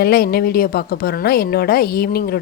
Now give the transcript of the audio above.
எல்லாம் என்ன வீடியோ பார்க்க போகிறோன்னா, என்னோட ஈவினிங்.